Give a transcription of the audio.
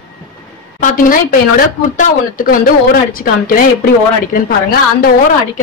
பாத்தீங்கன்னா இப்ப என்னோட குர்தா ஒண்ணுத்துக்கு வந்து ஓரம் அடிச்சு காமிக்கிறேன். எப்படி ஓரம் அடிக்கிறேன்னு பாருங்க. அந்த ஓரம் அடிக்க